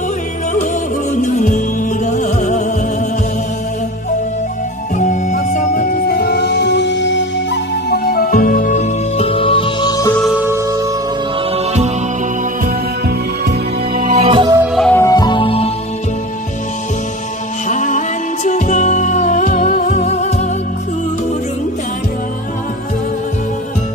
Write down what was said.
홀로 우는가. 박수 한번 주세요. 한 조각 구름 따라.